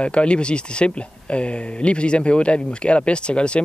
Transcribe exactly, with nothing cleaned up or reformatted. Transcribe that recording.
Gør lige præcis det simple. Øh, lige præcis den periode, der er vi måske allerbedst til at gøre det simple.